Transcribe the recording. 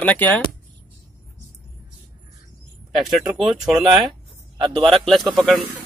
करना क्या है, एक्सीलेटर को छोड़ना है और दोबारा क्लच को पकड़।